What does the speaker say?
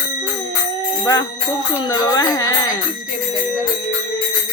বাহ, খুব সুন্দর বাবা, হ্যাঁ। স্টেপ দেখ।